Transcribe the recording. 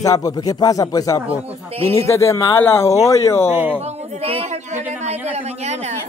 Sapo, ¿qué pasa, pues, sapo? Viniste de malas, hoyo. Con usted es el problema desde la mañana.